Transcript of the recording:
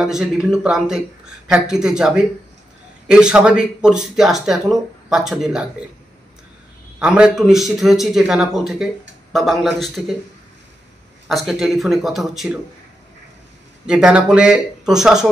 বাংলাদেশের বিভিন্ন প্রান্তে ফ্যাক্টরিতে যাবে। এই স্বাভাবিক পরিস্থিতি আসতে এখনও 5-6 দিন লাগবে। আমরা একটু নিশ্চিত হয়েছি যে বেনাপোল থেকে বা বাংলাদেশ থেকে আজকে টেলিফোনে কথা হচ্ছিল যে বেনাপোলে প্রশাসন।